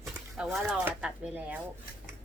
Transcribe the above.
แต่ว่าเราตัดไปแล้ว